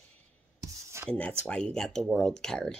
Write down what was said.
And that's why you got the World card.